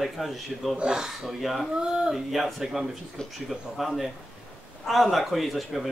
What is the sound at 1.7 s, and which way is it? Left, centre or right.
A man's voice, centre.